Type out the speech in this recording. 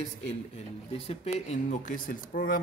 Es el DSP en lo que es el programa.